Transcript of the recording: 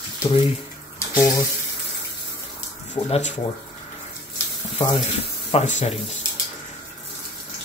3, 4, 4, that's 4, 5, 5 settings.